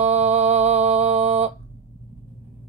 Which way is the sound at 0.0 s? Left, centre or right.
Right.